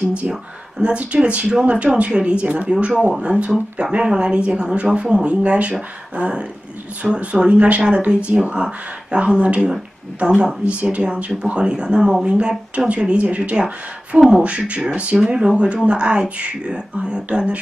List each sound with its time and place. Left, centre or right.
0.8 s speech: right